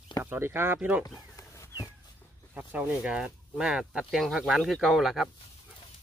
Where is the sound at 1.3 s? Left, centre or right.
Left.